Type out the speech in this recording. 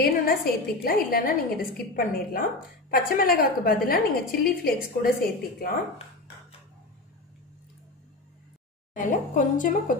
வேணும்னா சேர்த்திக்கலாம், இல்லைன்னா நீங்கள் இதை ஸ்கிப் பண்ணிடலாம். பச்சை மிளகாய்க்கு பதிலாக நீங்கள் சில்லி ஃப்ளேக்ஸ் கூட சேர்த்திக்கலாம். மேலே கொஞ்சமாக.